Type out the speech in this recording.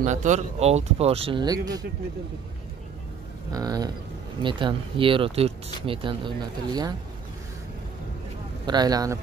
Motor 6 porshinlik. Metan Euro 4 metan o'rnatilgan. Bir aylanib.